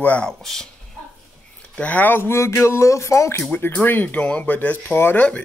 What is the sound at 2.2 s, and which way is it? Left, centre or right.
Speech, left.